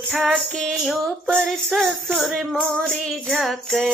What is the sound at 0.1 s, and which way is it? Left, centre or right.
Music, centre.